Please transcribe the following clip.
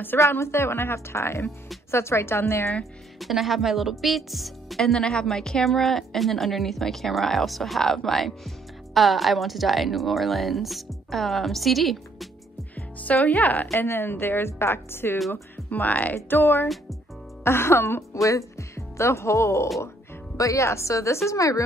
Mess around with it when I have time. So that's right down there. Then I have my little Beats, and then I have my camera, and then underneath my camera I also have my I Want to Die in New Orleans CD. So yeah, and then there's back to my door with the hole. But yeah, so this is my room.